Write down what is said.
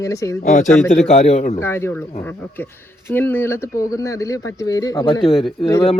ഇങ്ങനെ ചെയ്തിട്ട് കാര്യമുള്ളൂ. ഓക്കെ. ഇങ്ങനെ നീളത്ത് പോകുന്ന അതിൽ പറ്റുവേര്. പറ്റുവേര്.